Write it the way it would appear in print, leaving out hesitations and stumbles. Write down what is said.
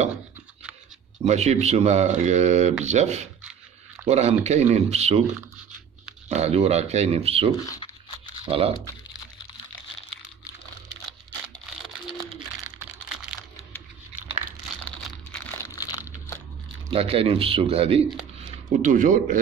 ماشي بسومه بزاف، وراهم كاينين في السوق، هادو راه كاينين في السوق. Voilà. لا كاينين في السوق هذه، و toujours.